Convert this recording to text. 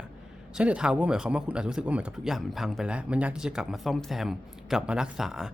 ใช่ The Tower หมายความว่าคุณอาจจะรู้สึกว่าเหมือนกับทุกอย่างมันพังไปแล้ว มันยากที่จะกลับมาซ่อมแซม กลับมารักษา